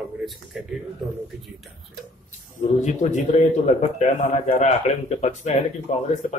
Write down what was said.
कांग्रेस के कैंडिडेट दोनों की जीत हासिल। गुरुजी तो जीत रहे हैं तो लगभग तय माना जा रहा है, आंकड़े उनके पक्ष में है, लेकिन कांग्रेस के पक्ष।